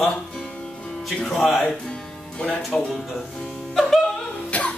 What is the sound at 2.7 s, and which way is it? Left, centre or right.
Speech, centre.